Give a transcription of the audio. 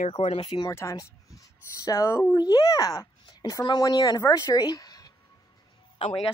Record him a few more times. So, yeah. And for my 1 year anniversary, I want you guys